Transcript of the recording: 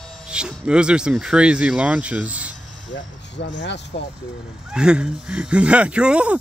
Those are some crazy launches. Yeah, she's on asphalt doing them. Isn't that cool?